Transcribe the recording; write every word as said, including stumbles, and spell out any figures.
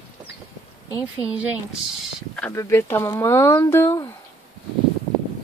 Enfim, gente, a bebê tá mamando.